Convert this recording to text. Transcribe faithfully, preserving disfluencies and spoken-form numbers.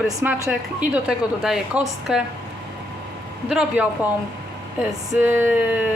Smaczek i do tego dodaję kostkę drobiową z.